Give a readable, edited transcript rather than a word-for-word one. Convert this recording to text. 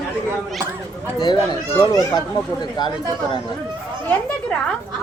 தேவையான தோல் ஒரு பக்கமாக போட்டு காலை தூக்குறாங்க. எந்தக்குறா?